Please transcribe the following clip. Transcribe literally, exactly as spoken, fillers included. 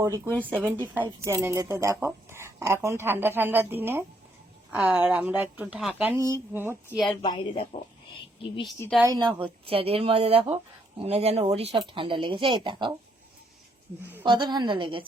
ওরি queen seventy five চ্যানেলে। তো দেখো, এখন ঠান্ডা ঠান্ডা দিনে আর আমরা একটু ঢাকা নিয়ে ঘুমোচ্ছি, আর বাইরে দেখো কি বৃষ্টিটাই না হচ্ছে। আর এর মধ্যে দেখো মনে হয় যেন ওরই সব ঠান্ডা লেগেছে। এই দেখাও কত ঠান্ডা লেগেছে।